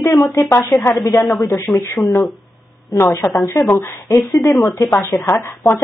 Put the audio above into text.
দের মধ্যে পাশের হার 92.09% এবং এসসি দের মধ্যে পাশের হার।